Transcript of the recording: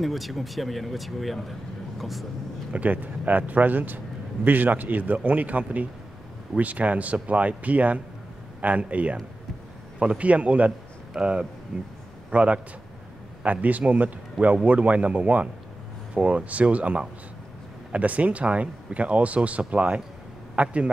能够提供 PM 也能够提供 AM 的公司。 Okay, at present, Visionox is the only company which can supply PM and AM. For the PM OLED product, at this moment, we are worldwide number one for sales amount. At the same time, we can also supply active.